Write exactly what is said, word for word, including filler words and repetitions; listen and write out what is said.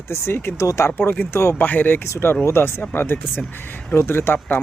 দেখতেছি, কিন্তু তারপরেও কিন্তু বাইরে কিছুটা রোদ আছে, আপনারা দেখতেছেন রোদের তাপটা।